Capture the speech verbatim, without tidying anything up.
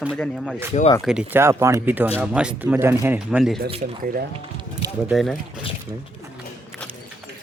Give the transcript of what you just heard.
મજાની અમારી સેવા કરી, ચા પાણી પીધો અને મસ્ત મજાની હે ને મંદિર. દર્શન કર્યા બધાને.